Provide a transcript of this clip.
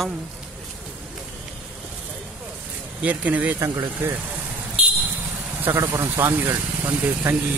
ஏற்கனவே தங்களுக்கு சகடபுரம் சுவாமிகள் வந்து தங்கி